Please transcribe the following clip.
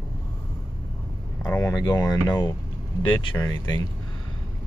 I don't want to go in no ditch or anything.